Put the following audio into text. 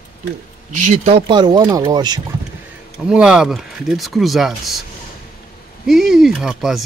Do digital para o analógico. Vamos lá, dedos cruzados. Ih, rapaziada.